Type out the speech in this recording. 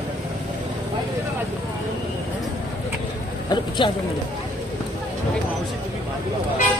अरे पीछे आ जाओ.